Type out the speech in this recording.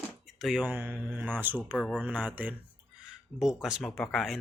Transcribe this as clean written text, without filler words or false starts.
Ito yung mga super worm natin. Bukas magpakain.